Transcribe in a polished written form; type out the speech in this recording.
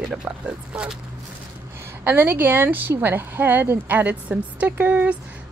About this book. And then again, she went ahead and added some stickers.